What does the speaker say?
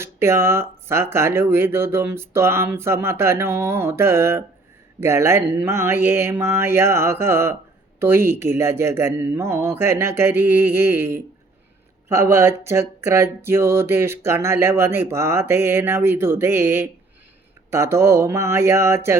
ദൃഷ്ട്യാ സ ഖലു വിദുതുംസ്ത്വാം സമതനോത് ഗളന്മായേ മായാഹ ത്വയി കില ജഗന്മോഹനകരീ. ഭവച്ചക്രജ്യോതിഷ്കണലവനിപാതേന വിദുതേ തതോ മായാ.